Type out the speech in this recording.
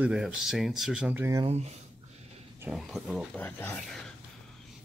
They have saints or something in them. So I'm putting the rope back on.